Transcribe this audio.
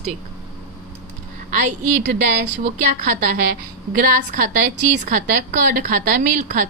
I eat dash, वो क्या खाता है? ग्रास खाता है, चीज खाता है, कर्ड खाता है, मिल्क खाता।